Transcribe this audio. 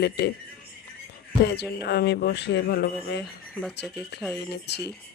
প্লেটে। তো এই জন্য আমি বসে ভালোভাবে বাচ্চাকে খাইয়ে নিচ্ছি।